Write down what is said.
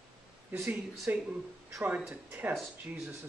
You see, Satan tried to test Jesus'